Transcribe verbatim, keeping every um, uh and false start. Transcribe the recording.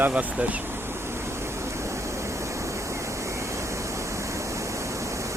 Dla Was też.